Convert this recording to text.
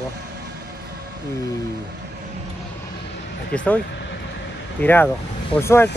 Y aquí estoy, tirado. Por suerte.